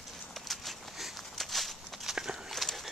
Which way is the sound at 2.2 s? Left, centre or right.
Centre.